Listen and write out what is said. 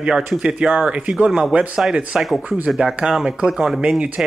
WR250R. If you go to my website at cyclecruza.com and click on the menu tab